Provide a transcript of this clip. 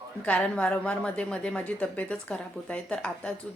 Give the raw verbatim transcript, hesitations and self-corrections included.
कारण वारंवार मध्ये मध्ये माझी तब्येतच खराब होत आहे. तर आता.